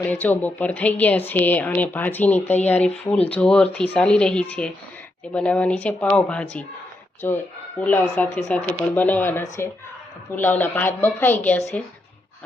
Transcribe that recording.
આપણે જો બપોર થઈ ગયા છે અને ભાજીની તૈયારી ફૂલ જોરથી ચાલી રહી છે. તે બનાવવાની છે પાઉંભાજી. જો પુલાવ સાથે સાથે પણ બનાવવાના છે. પુલાવના ભાત બફાઈ ગયા છે.